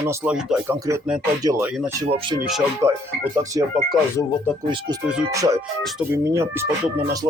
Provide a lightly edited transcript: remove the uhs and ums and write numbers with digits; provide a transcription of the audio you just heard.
Наслаждай, конкретно это дело, иначе вообще не шагай. Вот так себя показываю, вот такое искусство изучай, чтобы меня бесподобно наслаждать.